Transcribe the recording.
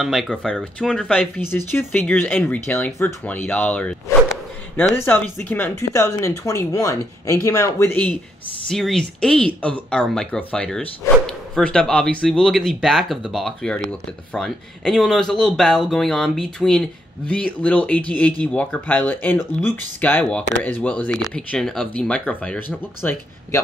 Microfighter with 205 pieces, 2 figures, and retailing for $20. Now this obviously came out in 2021 and came out with a Series 8 of our Microfighters. First up, obviously, we'll look at the back of the box. We already looked at the front. And you'll notice a little battle going on between the little AT-AT Walker pilot and Luke Skywalker, as well as a depiction of the Microfighters. And it looks like we got